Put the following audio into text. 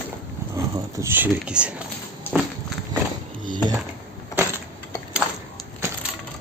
Ага, тут ще якісь є.